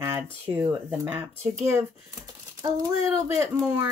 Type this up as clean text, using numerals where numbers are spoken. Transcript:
Add to the map to give a little bit more.